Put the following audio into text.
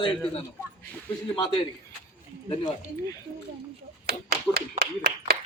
ಹೇಳ್ತೀನಿ ನಾನು, ಎಸ್ಪೆಷಲಿ ಮಾತೆಯರಿಗೆ. ಧನ್ಯವಾದ. ಕೊಡ್ತೀನಿ. ಇದೆ.